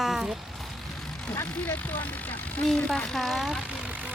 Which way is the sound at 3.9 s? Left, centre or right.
Right.